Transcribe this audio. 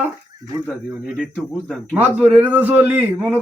বুঝতা দিও, এটাই তো বুঝতাম। মাতবর এটা তো চলি মনে।